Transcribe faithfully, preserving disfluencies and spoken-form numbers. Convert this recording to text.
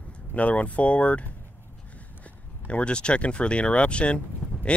Another one forward. And we're just checking for the interruption.